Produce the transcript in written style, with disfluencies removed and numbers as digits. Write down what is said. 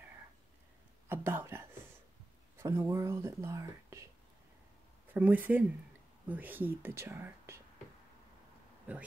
About us, from the world at large, from within, will heed the charge. Will.